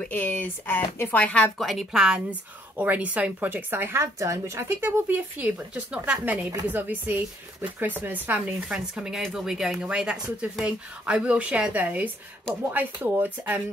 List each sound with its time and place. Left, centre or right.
0.1 s speech: left
1.0 s speech: left
1.6 s a woman's voice: centre
1.9 s speech: centre
2.8 s speech: right
4.0 s a woman's voice: right
4.6 s speech: right
5.1 s speech: right
8.6 s a woman's voice: centre; by 13.3 s right